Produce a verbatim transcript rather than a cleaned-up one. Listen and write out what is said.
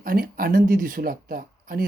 आणि आनंदी दिसू लागता आणि.